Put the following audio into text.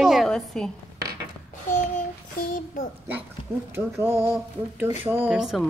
Here, let's see. There's some.